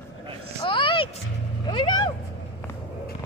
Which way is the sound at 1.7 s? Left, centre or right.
Centre.